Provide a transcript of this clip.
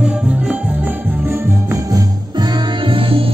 (no speech)